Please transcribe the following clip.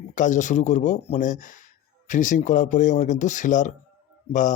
কাজটা শুরু করব। মানে ফিনিশিং করার পরে আমরা কিন্তু সিলার বা।